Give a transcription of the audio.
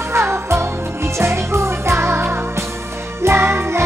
风雨吹不倒。啦啦。